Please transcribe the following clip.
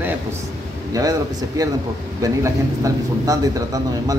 Pues ya ves de lo que se pierden por venir la gente estar insultando y tratándome mal.